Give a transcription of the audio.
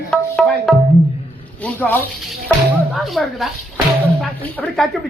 வாங்க. உனக்கு அவ்வளவு தாகமா இருக்குதா? அப்படி கக்கி.